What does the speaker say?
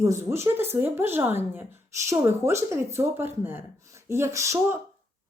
І озвучуєте своє бажання, що ви хочете від цього партнера. І якщо